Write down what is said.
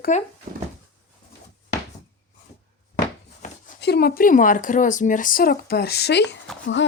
Фірма Primark, розмір 41.